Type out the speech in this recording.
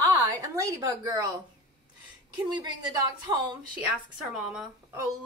I am Ladybug Girl. Can we bring the dogs home? She asks her mama. Oh,